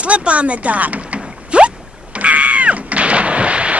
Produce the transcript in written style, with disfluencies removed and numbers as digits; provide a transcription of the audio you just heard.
Slip on the dock.